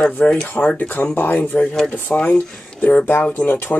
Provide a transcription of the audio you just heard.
Are very hard to come by and very hard to find. They're about, you know, 20.